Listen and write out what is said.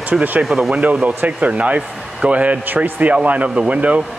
To the shape of the window, they'll take their knife, go ahead, trace the outline of the window.